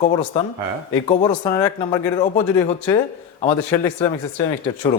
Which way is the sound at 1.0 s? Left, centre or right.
Centre.